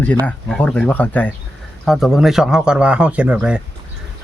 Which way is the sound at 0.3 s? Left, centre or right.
Centre.